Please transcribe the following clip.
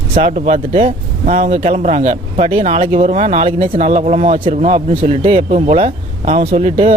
சாப்பிட்டு பார்த்துட்டு அவங்க கிளம்புறாங்க. பாட்டி நாளைக்கு வருவேன், நாளைக்கு நேச்சு நல்ல பழமாக வச்சுருக்கணும் அப்படின்னு சொல்லிட்டு எப்பவும் போல் அவன் சொல்லிவிட்டு.